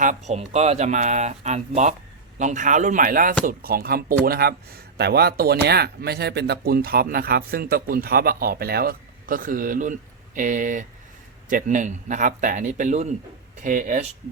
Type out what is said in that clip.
ครับผมก็จะมา unbox รองเท้ารุ่นใหม่ล่าสุดของคัมปูนะครับ แต่ว่าตัวเนี้ยไม่ใช่เป็นตระกูลท็อปนะครับ ซึ่งตระกูลท็อปอะออกไปแล้วก็คือรุ่น A71 นะครับ แต่อันนี้เป็นรุ่น KH